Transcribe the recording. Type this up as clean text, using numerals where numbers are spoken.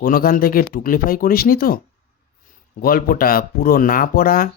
কোনোখান থেকে টুকলিফাই করিসনি তো? গল্পটা পুরো না পড়া।